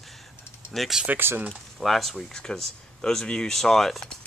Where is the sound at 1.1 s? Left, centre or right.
Right.